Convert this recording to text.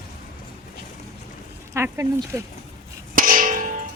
అక్కడి నుంచి.